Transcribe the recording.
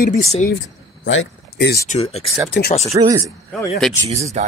To be saved, right, is to accept and trust. It's real easy. Oh, yeah. That Jesus died.